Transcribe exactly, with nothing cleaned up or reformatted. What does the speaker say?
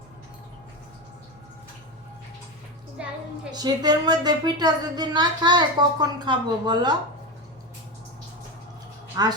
দারুণ। শীতের মধ্যে পিঠা যদি না খায় কখন খাবো বলো? আর।